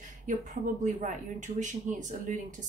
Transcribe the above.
You're probably right. Your intuition here is alluding to